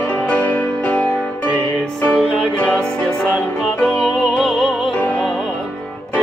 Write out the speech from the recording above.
Es la gracia salvadora.